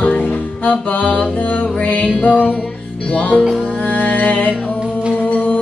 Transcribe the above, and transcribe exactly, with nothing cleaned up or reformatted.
Above the rainbow, why, oh.